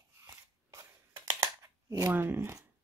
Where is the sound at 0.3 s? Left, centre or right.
Right.